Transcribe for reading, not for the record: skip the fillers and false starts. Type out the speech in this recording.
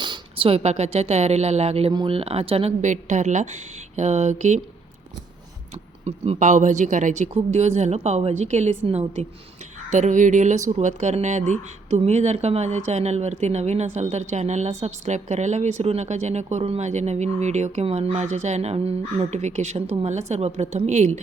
स्वयंपाकाच्या तयारीला लागले. अचानक बेत ठरला की पावभाजी करायची. खूप दिवस झालं पावभाजी केलीच नव्हती. तर व्हिडिओला सुरुवात करण्याआधी तुम्ही जर का माझ्या चॅनलवरती नवीन असाल तर चॅनलला सबस्क्राईब करायला विसरू नका, जेणेकरून माझे नवीन व्हिडिओ किंवा माझ्या चॅनल नोटिफिकेशन तुम्हाला सर्वप्रथम येईल.